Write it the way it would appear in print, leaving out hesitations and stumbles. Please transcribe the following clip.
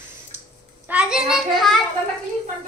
Rajan. முதல்ல clean.